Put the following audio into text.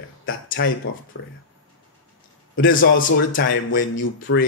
That type of prayer. But there's also the time when you pray.